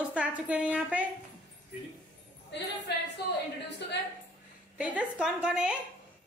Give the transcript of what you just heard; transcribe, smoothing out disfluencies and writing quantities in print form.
दोस्त आ चुके हैं यहाँ पे। फ्रेंड्स को इंट्रोड्यूस तो कर। तेजस कौन कौन है?